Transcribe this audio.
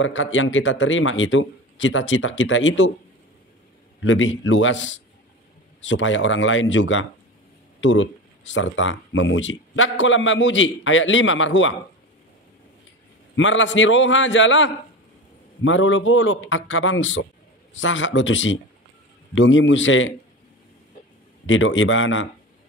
Berkat yang kita terima itu, cita-cita kita itu lebih luas supaya orang lain juga turut serta memuji. Ndang holan mamuji, ayat 5 marhua. Marlas ni roha jala marolopolop angka bangso. Sahat do tusi. Dung i muse didok ibana,